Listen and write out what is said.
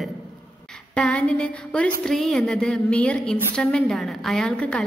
പാനിന് ഒരു സ്ത്രീ എന്നത് മിയർ ഇൻസ്ട്രുമെന്റ് ആണ്. അയാൾക്ക്.